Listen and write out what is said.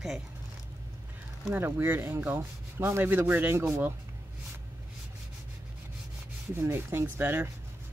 Okay, I'm at a weird angle. Well, maybe the weird angle will even make things better.